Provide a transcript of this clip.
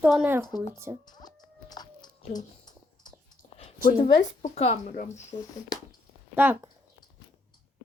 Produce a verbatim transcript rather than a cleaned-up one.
То не рахується. Подивись по камерам, що там. Так.